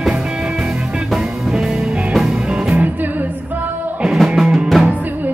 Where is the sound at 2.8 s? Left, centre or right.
Right.